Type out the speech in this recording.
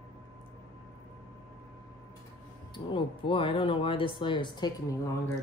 Oh boy, I don't know why this layer is taking me longer.